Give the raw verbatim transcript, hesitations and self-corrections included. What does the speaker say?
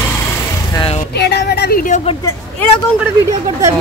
হ্যাঁ, টেরা বেড়া ভিডিও করতে, এরকম করে ভিডিও করতে।